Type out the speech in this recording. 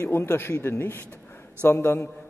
Die Unterschiede nicht, sondern